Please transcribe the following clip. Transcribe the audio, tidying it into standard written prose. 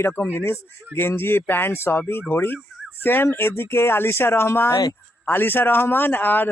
রকম জিনিস, গেঞ্জি, প্যান্ট সবই, ঘড়ি সেম। এদিকে আলিশা রহমান আর।